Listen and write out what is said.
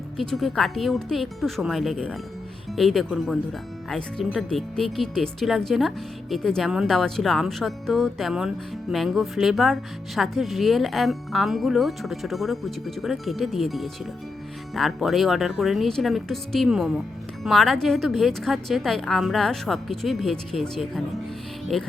কিছুকে কাটিয়ে উঠতে একটু সময় লেগে গেল। এই দেখুন বন্ধুরা, আইসক্রিমটা দেখতেই কি টেস্টি লাগছে না? এতে যেমন দেওয়া ছিল আমসত্ত্ব, তেমন ম্যাঙ্গো ফ্লেভার, সাথে রিয়েল আমগুলো ছোট ছোট করে কুচি কুচি করে কেটে দিয়ে দিয়েছিল। তারপরেই অর্ডার করে নিয়েছিলাম একটু স্টিম মোমো। মারা যেহেতু ভেজ খাচ্ছে, তাই আমরা সব কিছুই ভেজ খেয়েছি এখানে।